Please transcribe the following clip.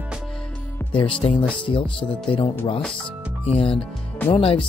They're stainless steel so that they don't rust. And no knives.